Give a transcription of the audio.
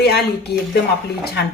आली की एकदम आपली छान.